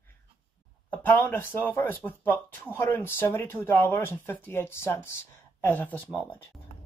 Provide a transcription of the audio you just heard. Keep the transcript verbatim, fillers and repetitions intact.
A pound of silver is worth about two hundred seventy-two dollars and fifty-eight cents as of this moment.